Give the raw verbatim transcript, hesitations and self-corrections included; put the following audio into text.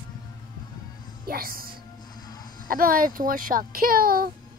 Yes. I bet it's one shot kill.